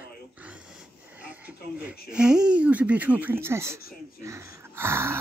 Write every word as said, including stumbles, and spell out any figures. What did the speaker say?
Hey, who's a beautiful princess?